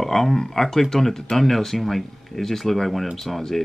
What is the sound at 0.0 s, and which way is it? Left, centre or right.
Speech, centre.